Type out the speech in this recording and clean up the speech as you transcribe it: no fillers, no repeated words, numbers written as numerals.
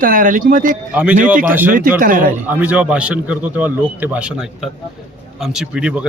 नाही राहिली किंवा ते आम्ही जेव्हा भाषण करतो नैतिकता नाही राहिली. आम्ही जेव्हा भाषण करतो तेव्हा लोक ते भाषण ऐकतात. आमची पिढी बघत.